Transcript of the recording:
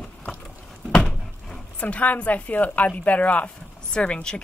Sometimes I feel I'd be better off serving chicken.